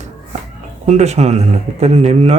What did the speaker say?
কোনটা সমাধান হবে? তাহলে নির্ণয়।